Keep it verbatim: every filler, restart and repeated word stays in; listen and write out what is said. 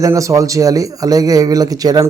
విధంగా సాల్వ్ చేయాలి, అలాగే వీళ్ళకి చేయడానికి.